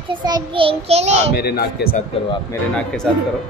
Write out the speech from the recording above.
के साथ गेम खेले। हाँ, मेरे नाक के साथ करो, आप मेरे नाक के साथ करो।